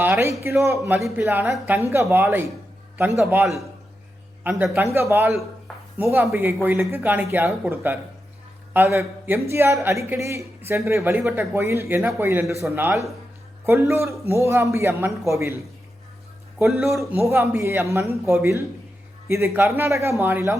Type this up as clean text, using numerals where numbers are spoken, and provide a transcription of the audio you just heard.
அரை கிலோ மதிப்பிலான தங்க வாள், அந்த தங்க வாள் மூகாம்பிகை கோயிலுக்கு காணிக்கையாக கொடுத்தார். அது எம்ஜிஆர் அடிக்கடி சென்று வழிபட்ட கோயில் என்ன கோயில் என்று சொன்னால் கொல்லூர் மூகாம்பி அம்மன் கோவில். கொல்லூர் மூகாம்பிகை அம்மன் கோவில். இது கர்நாடக மாநிலம்.